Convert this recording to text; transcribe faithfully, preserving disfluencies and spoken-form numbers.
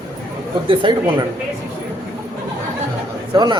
కొద్ది సైడ్ ఉండండి శివన్న.